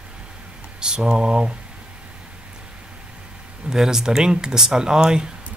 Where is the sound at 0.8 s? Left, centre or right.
Centre.